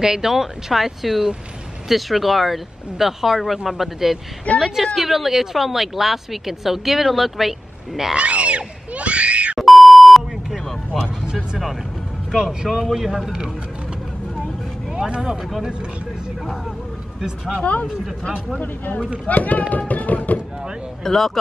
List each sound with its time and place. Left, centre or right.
0.0 s speech: centre
8.2 s screaming: right
9.6 s beep: centre
12.4 s speech: centre
12.9 s speech: centre
15.0 s speech: right
19.2 s speech: left
21.0 s speech: centre